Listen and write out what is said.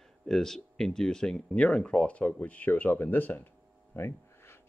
is inducing near-end crosstalk, which shows up in this end, right?